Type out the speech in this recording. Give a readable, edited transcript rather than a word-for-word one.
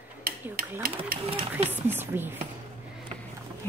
You're glowing up in your Christmas wreath.